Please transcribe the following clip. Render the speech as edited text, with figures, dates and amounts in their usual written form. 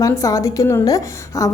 സാധിക്കുന്നുണ്ട്.